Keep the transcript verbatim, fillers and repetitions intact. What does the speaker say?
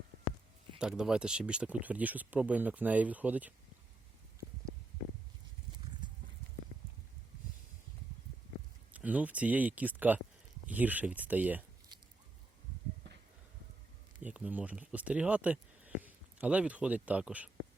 Так, давайте ще більш таку твердішу спробуємо, як в неї відходить. Ну, в цієї кістка гірше відстає, як ми можемо спостерігати, але відходить також.